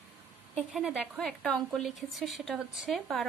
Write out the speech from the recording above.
এখানে দেখো একটা অঙ্ক লিখেছে, সেটা হচ্ছে 12।